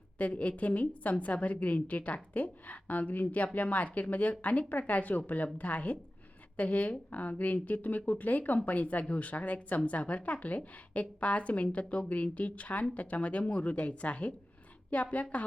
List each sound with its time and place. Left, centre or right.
0.2 s a woman's voice: left